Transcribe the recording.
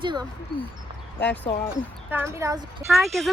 Canım. Ver soğan. Ben biraz... Herkese.